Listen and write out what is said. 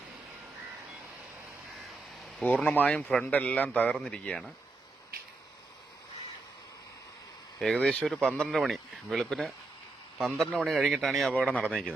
പൂർണ്ണമായും ഫ്രണ്ടെല്ലാം തകർന്നിരിക്കുകയാണ്. ഏകദേശം ഒരു 12 മണി, വെളുപ്പിന് 12 മണി കഴിഞ്ഞിട്ടാണ് ഈ അപകടം നടന്നിരിക്കുന്നത്.